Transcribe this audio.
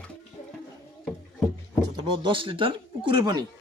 আচ্ছা, তারপর 10 লিটার পুকুরের পানি।